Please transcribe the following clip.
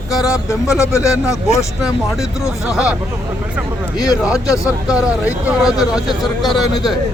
ಸರ್ಕಾರ ಬೆಂಬಲ ಬೆಲೆಯನ್ನು ಘೋಷಣೆ ಮಾಡಿದ್ರೂ ಸಹ ಈ ರಾಜ್ಯ ಸರ್ಕಾರ, ರೈತ ವಿರೋಧಿ ರಾಜ್ಯ ಸರ್ಕಾರ ಏನಿದೆ.